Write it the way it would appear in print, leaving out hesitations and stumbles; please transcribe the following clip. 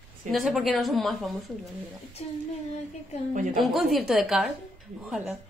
Sí. No sé por qué no son más famosos, la verdad. Pues yo tampoco. Un concierto de KARD, ojalá.